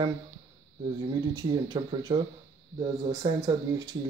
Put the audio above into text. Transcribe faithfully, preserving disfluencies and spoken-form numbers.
There's humidity and temperature. There's a sensor D H T.